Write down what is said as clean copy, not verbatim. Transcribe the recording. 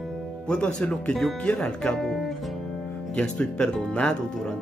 Puedo hacer lo que yo quiera, al cabo ya estoy perdonado durante.